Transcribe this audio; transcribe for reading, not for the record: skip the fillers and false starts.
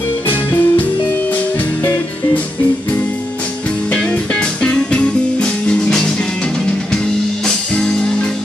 (no speech)